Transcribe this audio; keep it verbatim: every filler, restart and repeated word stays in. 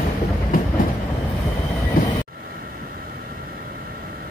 (no speech)